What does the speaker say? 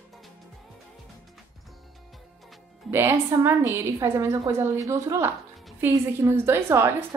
Dessa maneira, e faz a mesma coisa ali do outro lado. Fiz aqui nos dois olhos, tá